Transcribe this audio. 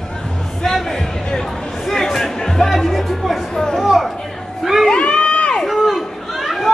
7, 6, 5, you need 2 points. 4, 3, 2, 1.